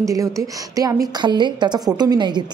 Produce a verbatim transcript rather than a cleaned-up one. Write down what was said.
दिले होते, ते आम्ही खाल्ले, त्याचा फोटो मी नाही घेतला.